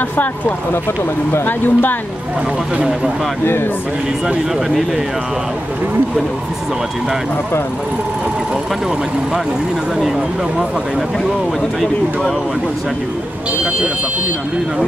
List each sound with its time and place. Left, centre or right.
1.4 s speech: left